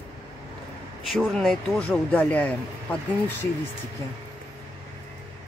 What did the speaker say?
Черные тоже удаляем, подгнившие листики.